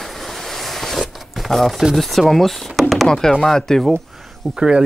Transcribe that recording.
Alors, c'est du styromousse, contrairement à Tevo ou Creality.